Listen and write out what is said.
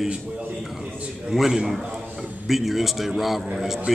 Winning, beating your in-state rival is big.